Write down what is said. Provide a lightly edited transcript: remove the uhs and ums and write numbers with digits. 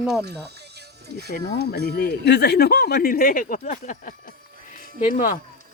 นอนเนาะ อยู่ใส่น้อมันนี่เลขอยู่ใส่น้อมันนี่เลขว่าซั่น เห็นบ่?